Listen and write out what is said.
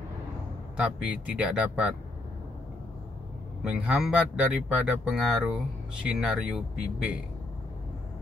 Tapi tidak dapat menghambat daripada pengaruh sinar UVB.